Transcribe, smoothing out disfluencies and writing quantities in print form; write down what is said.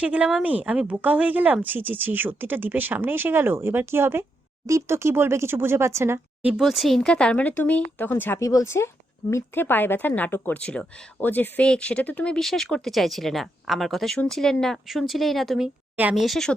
গেলাম, আমি আমি বোকা হয়ে গেলাম, ছি ছি ছি, সত্যিটা দীপের সামনে এসে গেল, এবার কি হবে? দীপ তো কি বলবে কিছু বুঝে পাচ্ছে না। দীপ বলছে, ইনকা তার মানে তুমি? তখন ঝাঁপি বলছে, মিথ্যে পায়ে ব্যথার নাটক করছিল, ও যে ফেক সেটা তো তুমি বিশ্বাস করতে চাইছিলে না, আমার কথা শুনছিলেন না, শুনছিলেই না তুমি, আমি এসে।